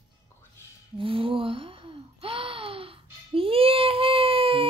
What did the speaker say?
Wow! Yay!